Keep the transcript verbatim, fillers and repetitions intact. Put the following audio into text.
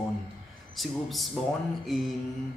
She was born in.